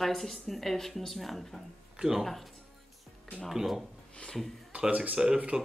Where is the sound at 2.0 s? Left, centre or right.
Centre.